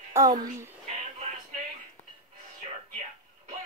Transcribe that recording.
And last name? Sure, yeah.